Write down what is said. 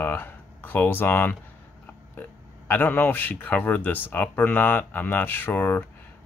clothes on. I don't know if she covered this up or not. I'm not sure.